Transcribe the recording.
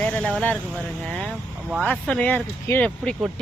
வேற லெவலாக இருக்கு பாருங்க, வாசனையாக இருக்கு. கீழே எப்படி கொட்டி.